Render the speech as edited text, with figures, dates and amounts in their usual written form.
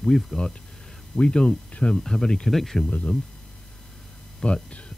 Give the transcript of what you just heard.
We've got, we don't have any connection with them, but